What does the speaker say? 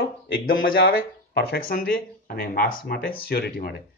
એકદમ મજા આવે, પરફેક્શન રહે અને માર્ક્સ માટે સ્યોરિટી મળે.